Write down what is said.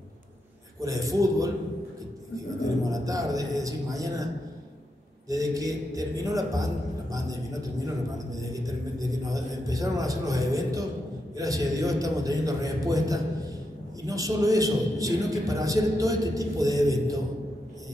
La escuela de fútbol que tenemos a la tarde, es decir, mañana, desde que terminó la pandemia, no terminó la pandemia, desde que nos empezaron a hacer los eventos, gracias a Dios estamos teniendo respuestas. Y no solo eso, sino que para hacer todo este tipo de eventos,